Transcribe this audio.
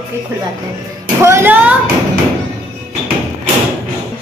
खुलवाते हैं, खोलो।